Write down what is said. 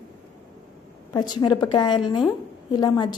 పచ్చిమిరపకాయల్ని ఇలా మధ్య